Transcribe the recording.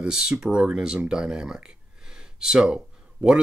This superorganism dynamic. So, what are